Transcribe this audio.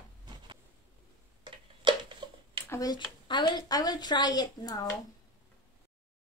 I will try it now.